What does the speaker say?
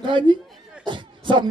Kanyi.